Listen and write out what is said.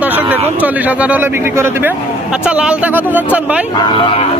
দর্শক দেখুন, 40,000 হলে বিক্রি করে দিবে। আচ্ছা, লালটা কত যাচ্ছেন ভাই?